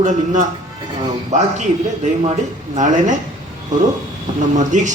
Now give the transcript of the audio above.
ಇನ್ನ ಬಾಕಿ ಇದ್ದರೆ ದಯಮಾಡಿ ನಾಳೆನೇ ಅವರು ನಮ್ಮ ದೀಕ್ಷಾ.